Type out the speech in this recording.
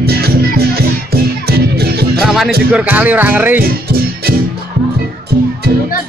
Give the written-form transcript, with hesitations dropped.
Rawani jegur kali ora ngeri.